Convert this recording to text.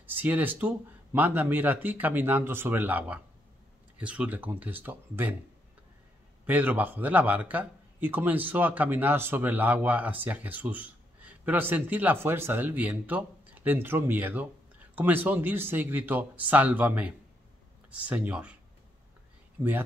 Si eres tú, mándame ir a ti caminando sobre el agua. Jesús le contestó: Ven. Pedro bajó de la barca y comenzó a caminar sobre el agua hacia Jesús. Pero al sentir la fuerza del viento, le entró miedo, comenzó a hundirse y gritó: Sálvame, Señor.